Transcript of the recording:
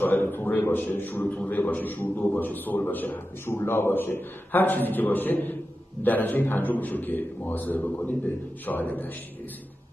شاعرتون ره باشه، شورتون ره باشه، شور دو باشه، سل باشه، شور لا باشه، هر چیزی که باشه، درجه پنجمش رو که محاسبه بکنید به شاعر دشتی می‌رسید.